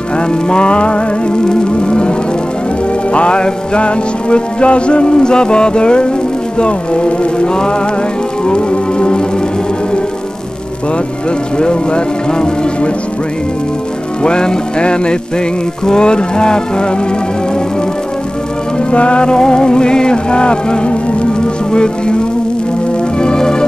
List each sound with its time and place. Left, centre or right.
0.3 s music: left
11.5 s music: left
14.2 s music: left
18.8 s music: left
23.2 s music: left